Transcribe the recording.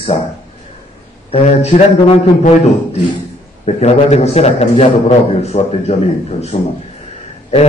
Ci rendono anche un po' edotti, perché la Guardia Costiera ha cambiato proprio il suo atteggiamento, insomma.